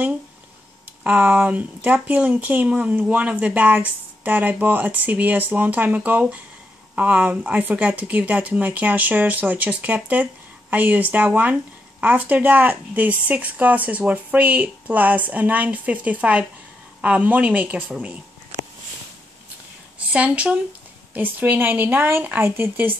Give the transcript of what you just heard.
That peeling came on one of the bags that I bought at CVS long time ago. I forgot to give that to my cashier, so I just kept it. I used that one. After that, these 6 gauzes were free, plus a $9.55 moneymaker for me. Centrum is $3.99. I did this.